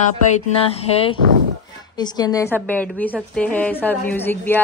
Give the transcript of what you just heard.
यहाँ पर इतना है, इसके अंदर ऐसा बैठ भी सकते हैं, ऐसा म्यूजिक भी।